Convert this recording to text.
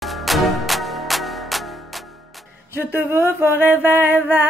Je te veux forever, ever.